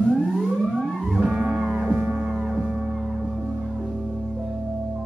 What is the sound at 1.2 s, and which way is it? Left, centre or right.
Music, centre.